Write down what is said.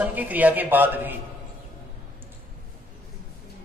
की क्रिया के बाद भी।